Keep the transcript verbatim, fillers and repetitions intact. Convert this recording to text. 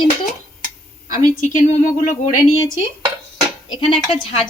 কিন্তু আমি চিকেন মোমোগুলো গড়ে নিয়েছি। এখানে একটা ঝাঁঝ।